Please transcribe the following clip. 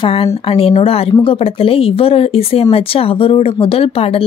Fan. And என்னோட அறிமுக படத்தில் இவர் இசையமைச்சு அவரோட முதல் பாடல்.